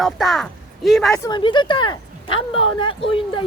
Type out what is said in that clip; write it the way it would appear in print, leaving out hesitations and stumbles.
없다. 이 말씀을 믿을 때 단번에 의인대.